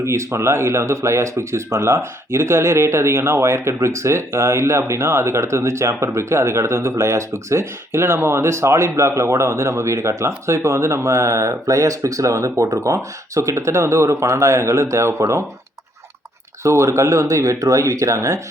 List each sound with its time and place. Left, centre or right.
0.0 s speech: right
16.6 s speech: right